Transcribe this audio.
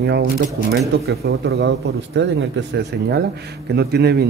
Un documento que fue otorgado por usted en el que se señala que no tiene